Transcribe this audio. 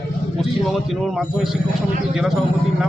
পশ্চিমবঙ্গ তৃণমূল মাধ্যমিক শিক্ষক সমিতির জেলা সভাপতির নাম।